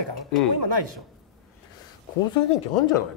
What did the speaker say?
館、もう今ないでしょ。厚生年金あんじゃない？